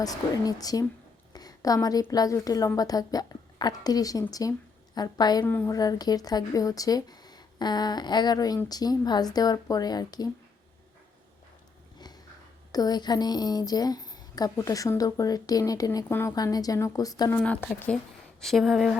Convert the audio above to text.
করে নিচ্ছি। তো আমার এই প্লাজোটি লম্বা থাকবে 38 ইঞ্চি, আর পায়ের মোহরার ঘের থাকবে হচ্ছে 11 ইঞ্চি ভাঁজ দেওয়ার পরে আর কি। তো এখানে এই যে কাপড়টা সুন্দর করে টেনে টেনে কোনোখানে যেন কুচকানো না থাকে সেভাবে।